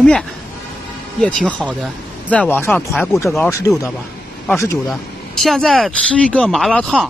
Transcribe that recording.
面也挺好的，在网上团购这个26的吧，29的。现在吃一个麻辣烫。